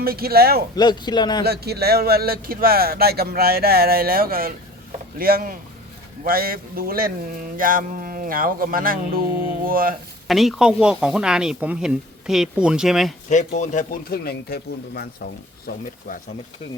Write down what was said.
ไม่คิดแล้ว เลิกคิดแล้วนะ เลิกคิดแล้วว่าเลิกคิดว่าได้กำไรได้อะไรแล้วก็เลี้ยงไว้ดูเล่นยามเหงาก็มานั่งดูวัว อันนี้คอกวัวของคุณอานี่ผมเห็นเทปูนใช่ไหม เทปูนครึ่งหนึ่งเทปูนประมาณ2 เมตรกว่า2 เมตรครึ่ง